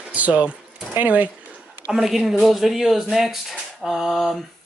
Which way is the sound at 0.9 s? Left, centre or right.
Right.